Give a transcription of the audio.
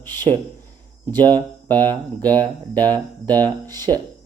ష, జ, ప, గ, డ, ద, ష.